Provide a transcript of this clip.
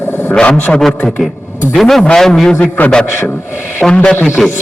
রামসাগর থেকে। দিনু ভাই music production, ওন্ডা থেকে।